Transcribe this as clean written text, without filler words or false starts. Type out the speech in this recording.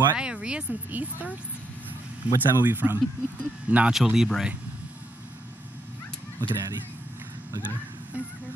What? Diarrhea since Easter? What's that movie from? Nacho Libre. Look at Addie. Look at her.